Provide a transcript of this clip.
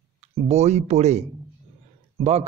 বই পড়ে বা।